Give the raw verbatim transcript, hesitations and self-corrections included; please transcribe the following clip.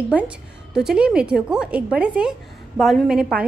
Bunch. तो चलिए मेथियों को एक बड़े से बाउल में मैंने पानी।